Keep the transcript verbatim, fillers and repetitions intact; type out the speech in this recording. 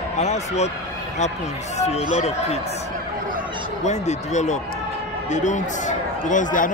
And that's what happens to a lot of kids. When they develop, they don't, because they are not.